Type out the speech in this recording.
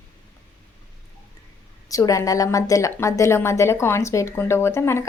చూడండి, అలా మధ్యలో మధ్యలో మధ్యలో కాయిన్స్ పెట్టుకుంటూ పోతే మనకు.